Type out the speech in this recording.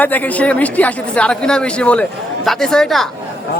দেখেন সে মিষ্টি হাসি দিচ্ছে, আর কিনা বেশি বলে। দাঁতেছে এটা?